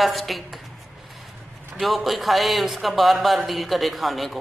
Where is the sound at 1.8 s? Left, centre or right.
Centre.